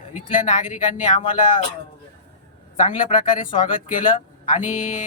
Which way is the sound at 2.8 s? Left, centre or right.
Left.